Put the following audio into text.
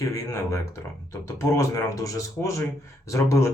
Він електро. Тобто по розмірам дуже схожий. Зробили.